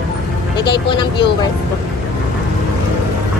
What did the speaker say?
Bigay po ng viewers ko.